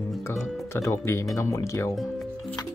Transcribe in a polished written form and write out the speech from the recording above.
ก็สะดวกดีไม่ต้องหมุนเกลียว